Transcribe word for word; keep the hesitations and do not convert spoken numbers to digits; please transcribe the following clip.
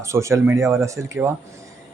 Social मीडियावर असेल किंवा.